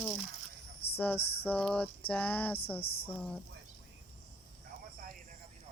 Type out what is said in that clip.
สดสดๆจ้าสดสดๆ